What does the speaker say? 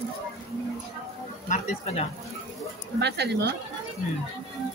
Martes pa daw. Basa ni mo? Hmm.